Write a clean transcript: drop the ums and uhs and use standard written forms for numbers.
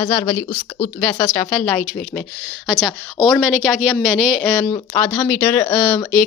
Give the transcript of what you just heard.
वाली उस वैसा स्टफ़ है लाइट वेट में। अच्छा, और मैंने क्या किया, मैंने आधा मीटर एक।